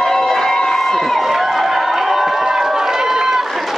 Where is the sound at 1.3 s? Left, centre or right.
Centre.